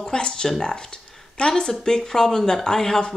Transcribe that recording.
Question left. That is a big problem that I have.